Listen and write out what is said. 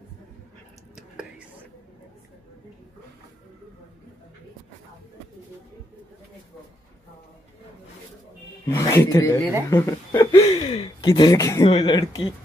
किधर गई वो लड़की?